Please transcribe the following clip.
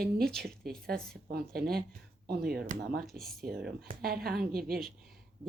Ne çıktıysa spontane onu yorumlamak istiyorum. Herhangi bir